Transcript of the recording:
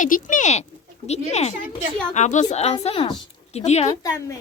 Gitme. Gitme. Ablası alsana. Gidiyor. Kilitlenmiş.